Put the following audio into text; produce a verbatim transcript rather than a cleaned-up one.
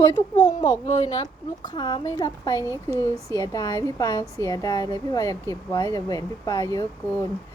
วยทุกวงบอกเลยนะ ลูกค้าไม่รับไปนี่คือเสียดายพี่ปาเสียดายเลยพี่ปาอยากเก็บไว้แต่แหวนพี่ปาเยอะเกิน